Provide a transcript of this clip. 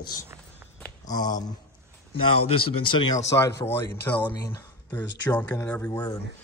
Now, this has been sitting outside for a while, you can tell. I mean, there's junk in it everywhere and